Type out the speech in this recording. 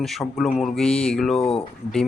সবগুলো মুরগি এগুলো ডিম।